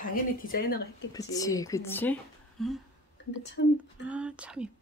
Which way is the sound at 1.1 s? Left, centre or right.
Centre.